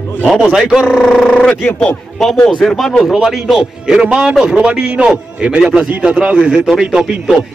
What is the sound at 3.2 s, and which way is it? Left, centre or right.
A man's voice, centre.